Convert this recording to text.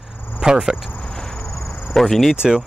Perfect. Or if you need to,